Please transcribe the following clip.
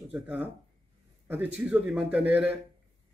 Società ha deciso di mantenere.